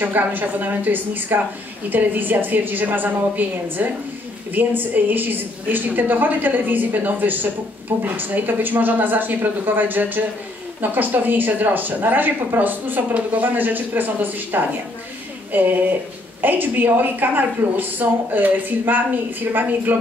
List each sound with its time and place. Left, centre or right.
0.0 s a woman's voice: right